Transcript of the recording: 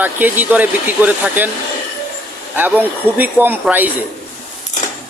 KG দরে বিক্রি করে থাকেন এবং খুবই কম প্রাইজে।